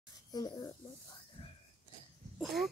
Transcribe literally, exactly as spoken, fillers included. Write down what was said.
And oh my god.